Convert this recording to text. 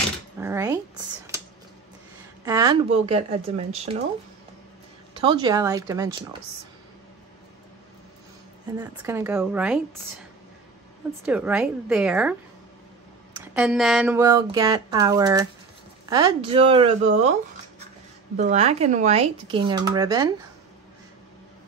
All right. And we'll get a dimensional. Told you I like dimensionals. And that's gonna go right, let's do it right there. And then we'll get our adorable black and white gingham ribbon.